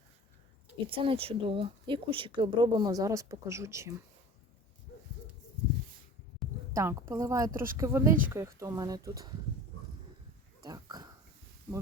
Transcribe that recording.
І це не чудово. І кущики обробимо, зараз покажу чим. Так, поливаю трошки водичкою, хто у мене тут. Так.